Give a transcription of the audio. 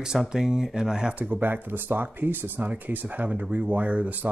Something and I have to go back to the stock piece. It's not a case of having to rewire the stock.